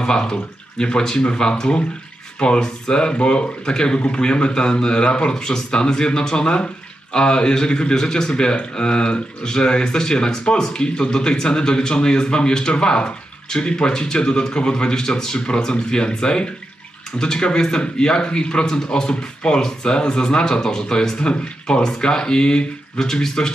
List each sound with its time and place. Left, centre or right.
0.0 s speech: centre